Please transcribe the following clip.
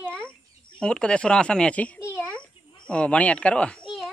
Ungud ko do esu rasa meya chi? Iya. O, bani atkaroa? Iya.